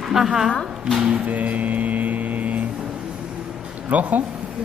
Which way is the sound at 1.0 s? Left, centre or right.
Right.